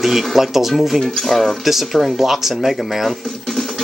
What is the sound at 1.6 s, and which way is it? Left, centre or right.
Speech, centre.